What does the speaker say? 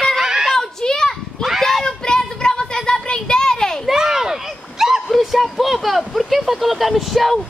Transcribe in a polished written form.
Vocês vão ficar o dia inteiro preso pra vocês aprenderem! Não! Sua bruxa boba! Por que foi colocar no chão?